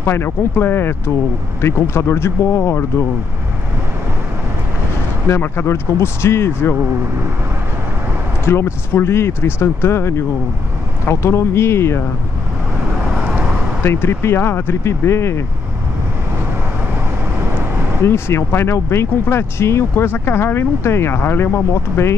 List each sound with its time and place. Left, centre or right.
0.0 s speech: left
5.3 s speech: left
8.5 s speech: left
14.0 s speech: left
18.0 s speech: left